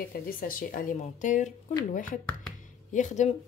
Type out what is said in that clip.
Des sachets alimentaires، كل واحد يخدم.